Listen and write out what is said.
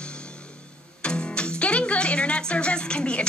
Getting good internet service can be a